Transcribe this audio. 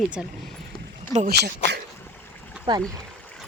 चल, बघू शकता पाणी.